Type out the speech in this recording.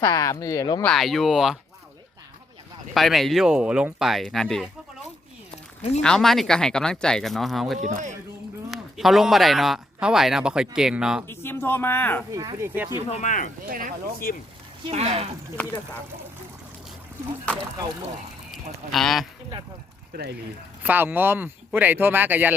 3 นี่ลงหลายอยู่ ไปไหมโยลงไปนั่นดิ เอามานี่ก็ให้กำลังใจกันเนาะเฮาก็ดีเนาะ เฮาลงบ่ได้เนาะเฮาไหวนะบ่ค่อยเก่งเนาะ อีคิมโทรมา อีคิมโทรมา อีคิม คิมไหน คิมมีแต่สาม อ่ะ ฝ้าวงม ผู้ใดโทรมาก็อย่า